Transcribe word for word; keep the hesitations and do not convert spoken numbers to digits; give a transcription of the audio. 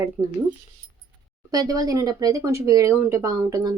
పెడుతున్నాను. పెద్దవాళ్ళు తినేటప్పుడు అయితే కొంచెం వేడిగా ఉంటే బాగుంటుంది.